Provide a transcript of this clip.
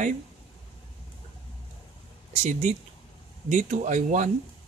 Si D2 ay 1.